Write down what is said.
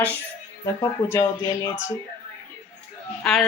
দেখো পূজাও দিয়ে নিয়েছি। আর।